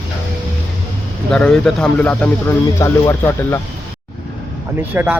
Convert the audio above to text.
जरा वेळ इथं थांबलेलो. आता मित्रांनो, मी चाललो वरच्या हॉटेलला आणि शर्ट.